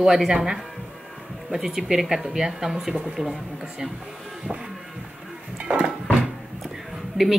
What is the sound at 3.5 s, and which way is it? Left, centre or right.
Speech, right.